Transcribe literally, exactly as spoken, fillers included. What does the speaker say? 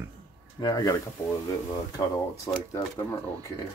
Yeah, I got a couple of the, the cutouts like that. Them are okay.